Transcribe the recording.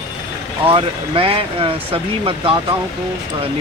और मैं सभी मतदाताओं को।